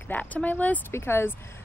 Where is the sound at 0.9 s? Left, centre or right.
Left.